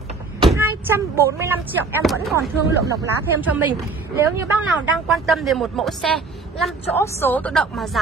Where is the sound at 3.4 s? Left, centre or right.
Centre.